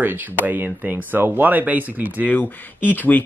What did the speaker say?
Weigh-in thing. So what I basically do each week